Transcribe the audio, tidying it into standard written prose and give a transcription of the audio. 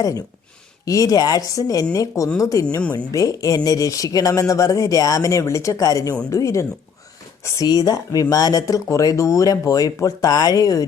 കരഞ്ഞു. ഈ രാക്ഷസൻ എന്നെ കൊന്നു തിന്നും മുൻപേ എന്നെ രക്ഷിക്കണമെന്ന് പറഞ്ഞ് രാമനെ വിളിച്ച് കരഞ്ഞുകൊണ്ടും ഇരുന്നു. സീത വിമാനത്തിൽ കുറേ ദൂരം പോയപ്പോൾ താഴെ.